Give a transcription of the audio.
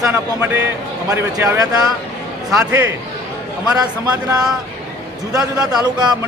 આપવા માટે અમારી વચ્ચે આવ્યા હતા. સાથે અમારા સમાજના જુદા જુદા તાલુકા.